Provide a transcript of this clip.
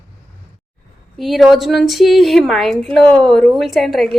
ఈ రోజు నుంచి మా ఇంట్లో రూల్స్ అండ్